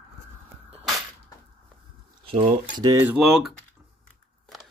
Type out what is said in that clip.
So today's vlog,